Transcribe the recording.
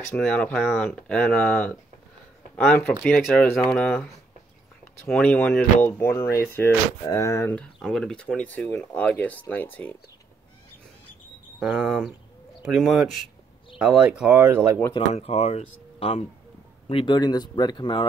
Maximiliano Payan, and I'm from Phoenix, Arizona. 21 years old, born and raised here, and I'm going to be 22 in August 19th. Pretty much, I like cars. I like working on cars. I'm rebuilding this red Camaro.